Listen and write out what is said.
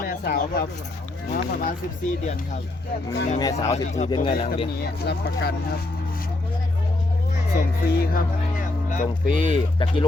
แม่สาวครับมาประมาณ 14 เดือนครับ แม่สาว14 เดือนไงหลังเดือน รับประกันครับ ส่งฟรีครับ ส่งฟรีจากกิโล